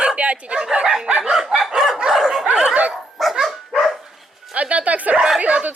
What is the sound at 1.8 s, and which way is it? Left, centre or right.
Dog, centre.